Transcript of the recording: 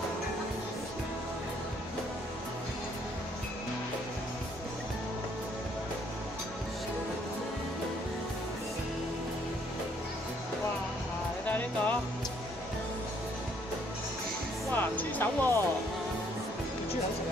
哇！你睇下呢個，哇，豬手喎，豬口食。